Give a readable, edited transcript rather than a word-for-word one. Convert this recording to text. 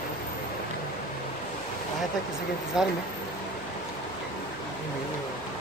आया था किसी के इंतज़ार में, अभी नहीं है।